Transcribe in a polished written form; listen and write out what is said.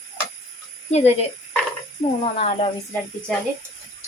ഇനി ഇതൊരു മൂന്നോ നാലോ വിസിലടുപ്പിച്ചാൽ.